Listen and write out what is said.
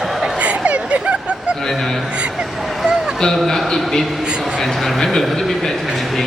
อะไรนะ เติมรักอีกนิดกับ fanchant ไหมเหมือนเขาจะมี fanchant ในเพลง